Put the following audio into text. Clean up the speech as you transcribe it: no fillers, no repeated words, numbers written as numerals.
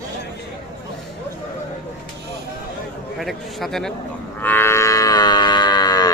এটা একটু সাথে নেন।